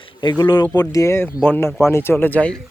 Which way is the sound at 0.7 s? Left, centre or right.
Left.